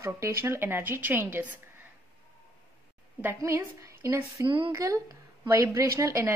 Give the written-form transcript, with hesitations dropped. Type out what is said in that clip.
Rotational energy changes. That means in a single vibrational energy.